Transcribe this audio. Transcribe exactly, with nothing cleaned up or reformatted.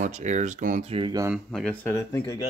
Much air is going through your gun. Like I said, I think I got